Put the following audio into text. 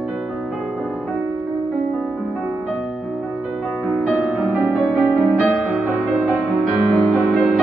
(no speech)